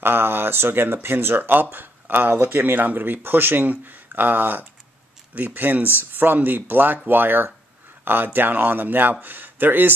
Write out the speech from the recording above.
So again, the pins are up. Look at me, and I'm going to be pushing the pins from the black wire down on them. Now, there is